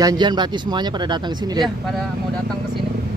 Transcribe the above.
Janjian berarti semuanya pada datang ke sini. Iya, pada mau datang ke sini.